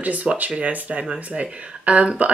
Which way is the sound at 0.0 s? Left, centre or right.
Right.